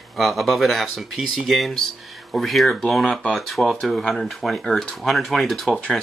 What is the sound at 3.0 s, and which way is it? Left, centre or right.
Speech, centre.